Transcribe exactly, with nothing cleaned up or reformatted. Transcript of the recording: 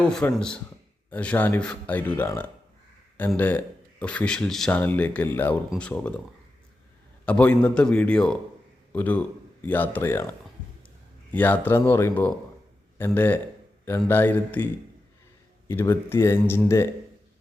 Hello friends, Shanif ഐരൂരാണ്. എന്റെ official ചാനലിലേക്ക് എല്ലാവർക്കും സ്വാഗതം. അപ്പോൾ ഇന്നത്തെ വീഡിയോ ഒരു യാത്രയാണ്. യാത്ര എന്ന് പറയുമ്പോൾ എന്റെ രണ്ടായിരത്തി ഇരുപത്തി അഞ്ചിന്റെ.